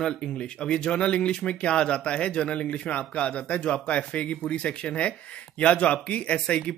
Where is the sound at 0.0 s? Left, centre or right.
Centre.